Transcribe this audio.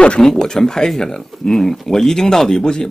过程我全拍下来了。我一镜到底不信。